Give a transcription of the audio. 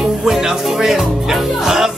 When a friend has